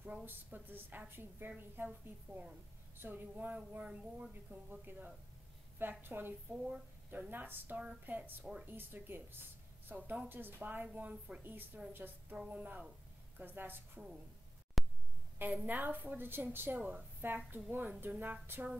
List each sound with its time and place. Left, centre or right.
0.2 s a woman's voice: right
3.8 s speech: centre
4.3 s a woman's voice: right
6.5 s speech: centre
7.1 s a woman's voice: right
11.4 s a woman's voice: right
14.8 s a sound: centre
15.3 s a woman's voice: right